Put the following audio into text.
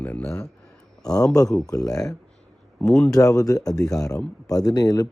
என்னென்னா, ஆபகூக்கில் 3வது அதிகாரம் 17,